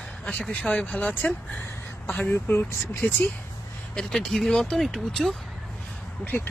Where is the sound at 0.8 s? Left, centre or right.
Left.